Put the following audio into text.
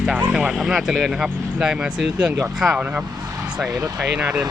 จากจังหวัดอำนาจเจริญนะครับ ได้มาซื้อเครื่องหยอดข้าวนะครับ ใส่รถไถนาเดิน